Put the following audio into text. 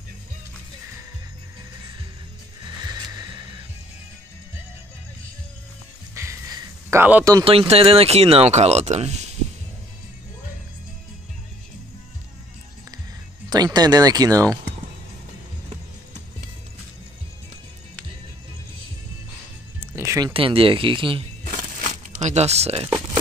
Calota, eu não tô entendendo aqui não, Calota. Não tô entendendo aqui não. Deixa eu entender aqui que vai dar certo.